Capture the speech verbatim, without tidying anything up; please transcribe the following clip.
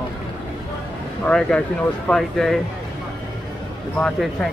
All right, guys, you know it's fight day. Gervonta Tank.